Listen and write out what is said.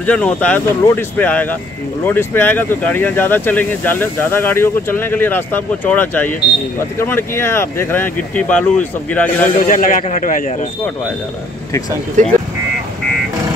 होता है तो लोड इस पे आएगा, लोड इस पे आएगा तो गाड़ियाँ ज़्यादा चलेंगी, ज़्यादा गाड़ियों को चलने के लिए रास्ता आपको चौड़ा चाहिए। तो अतिक्रमण किए हैं, आप देख रहे हैं गिट्टी बालू सब गिरा गिरा बुलडोजर लगाकर हटवाया जा रहा है, उसको हटवाया जा रहा है। ठीक सर।